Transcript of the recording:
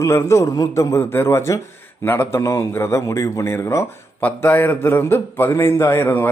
இருந்து ஒரு 150 தேர்வாச்சும் நடத்தணுங்கிறத முடிவு பண்ணியிருக்கிறோம். 10,000 15,000.